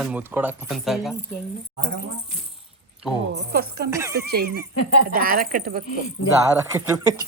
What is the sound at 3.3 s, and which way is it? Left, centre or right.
Speech, right.